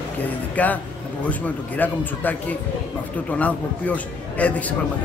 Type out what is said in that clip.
Και ειδικά να προχωρήσουμε με τον Κυριάκο Μητσοτάκη, με αυτόν τον άνθρωπο ο οποίος έδειξε πραγματικά.